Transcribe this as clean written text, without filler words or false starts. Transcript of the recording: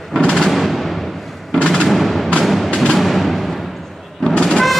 (no speech)